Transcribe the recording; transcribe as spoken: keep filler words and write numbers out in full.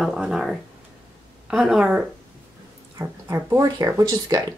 On our, on our, our, our board here, which is good.